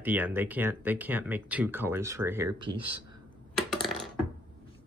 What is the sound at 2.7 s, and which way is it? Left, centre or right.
Speech, right.